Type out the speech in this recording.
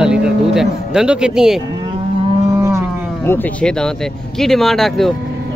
Litre दूध है। दंदो कितनी है? मुंह से 6 दांत है। की डिमांड रखते हो?